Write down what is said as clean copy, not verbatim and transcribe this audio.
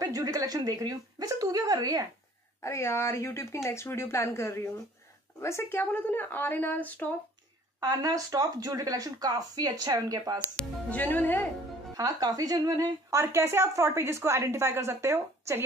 पे jewellery collection देख रही हूँ। वैसे तू क्या कर रही है? अरे यार, यूट्यूब की next video plan कर रही हूँ। वैसे क्या बोला तूने, RNR stop? RNR stop jewellery collection काफी अच्छा है उनके पास। जेन्युइन है? हाँ, काफी जेन्युइन है। और कैसे आप फ्रॉड पेजेस को आइडेंटिफाई कर सकते हो, चलिए।